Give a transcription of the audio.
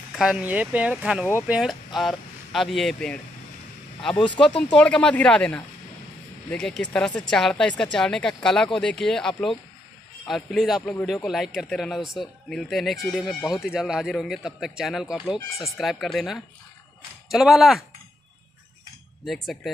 खन ये पेड़, खन वो पेड़ और अब ये पेड़। अब उसको तुम तोड़ के मत गिरा देना। देखिए किस तरह से चढ़ता है, इसका चढ़ने का कला को देखिए आप लोग। और प्लीज़ आप लोग वीडियो को लाइक करते रहना दोस्तों। मिलते हैं नेक्स्ट वीडियो में, बहुत ही जल्द हाजिर होंगे। तब तक चैनल को आप लोग सब्सक्राइब कर देना। चलो बाला, देख सकते हैं।